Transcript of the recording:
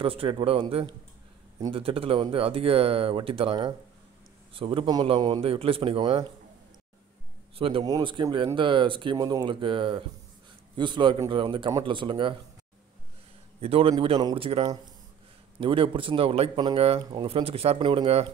Interest rate விட வந்து இந்த திட்டத்தில் வந்து அதிக வட்டி தராங்க. ஸோ விருப்பம் உள்ளவங்க வந்து யூட்டிலைஸ் பண்ணிக்கோங்க. ஸோ இந்த மூணு ஸ்கீமில் எந்த ஸ்கீம் வந்து உங்களுக்கு யூஸ்ஃபுல்லாக இருக்குன்றதை வந்து கமெண்ட்டில் சொல்லுங்கள். இதோட இந்த வீடியோ நான் முடிச்சுக்கிறேன். இந்த வீடியோ பிடிச்சிருந்தா ஒரு லைக் பண்ணுங்கள், உங்கள் ஃப்ரெண்ட்ஸுக்கு ஷேர் பண்ணி விடுங்க.